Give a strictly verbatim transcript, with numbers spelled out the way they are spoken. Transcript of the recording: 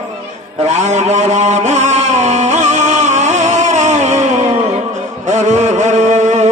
Ram Ram Hare Hare.